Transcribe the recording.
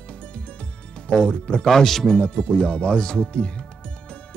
और प्रकाश में न तो कोई आवाज होती है।